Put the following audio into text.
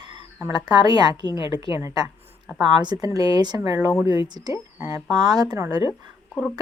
നമ്മളെ കറിയാക്കി ഇങ്ങ് എടുക്കുകയാണ് കേട്ടോ. അപ്പോൾ ആവശ്യത്തിന് ലേശം വെള്ളവും കൂടി ഒഴിച്ചിട്ട് പാകത്തിനുള്ളൊരു കുറുക്ക.